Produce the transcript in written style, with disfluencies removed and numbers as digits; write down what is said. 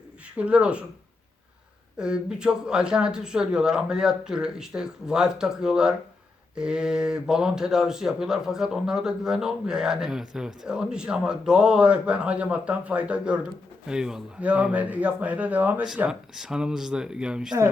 Şükürler olsun. Birçok alternatif söylüyorlar. Ameliyat türü işte valve takıyorlar, balon tedavisi yapıyorlar fakat onlara da güven olmuyor yani. Evet. Onun için ama doğal olarak ben hacamattan fayda gördüm. Eyvallah. Eyvallah. Yapmaya da devam edeceğim. Hanımız da gelmiştir.